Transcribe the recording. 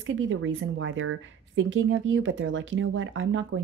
This could be the reason why they're thinking of you, but they're like, you know what, I'm not going